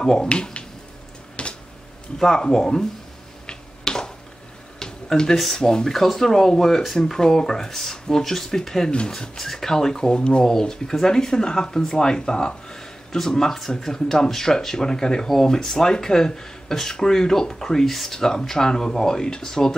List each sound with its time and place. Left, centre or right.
0.0 s speech: centre
1.4 s a sound: left
2.1 s speech: centre
3.4 s finger snapping: centre
4.7 s a sound: centre
5.6 s speech: centre